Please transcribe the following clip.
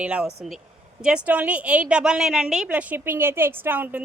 ఇలా వస్తుంది. Just only 899 అండి, ప్లస్ షిప్పింగ్ అయితే ఎక్స్ట్రా ఉంటుంది.